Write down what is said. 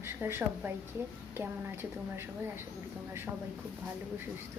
নমস্কার সবাইকে, কেমন আছো তোমরা সবাই? আশা করি তোমরা সবাই খুব ভালো ও সুস্থ।